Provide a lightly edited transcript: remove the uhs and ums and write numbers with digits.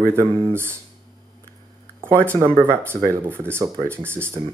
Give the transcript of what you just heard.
Rhythms. Quite a number of apps available for this operating system.